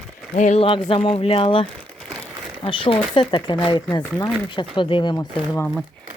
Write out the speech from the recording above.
Гель-лак замовляла. А що це таке, навіть не знаю. Зараз подивимося з вами.